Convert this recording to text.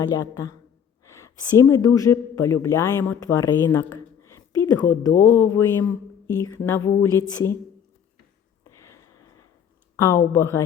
Малята. Всі ми дуже полюбляємо тваринок, підгодовуємо їх на вулиці. А у